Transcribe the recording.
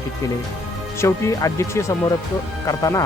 केले. शेवटी अध्यक्षीय समारोप करताना.